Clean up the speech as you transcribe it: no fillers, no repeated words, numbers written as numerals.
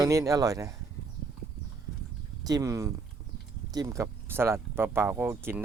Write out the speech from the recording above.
องนี้อร่อยนะ จิ้มกับสลัดเปล่าๆก็กิน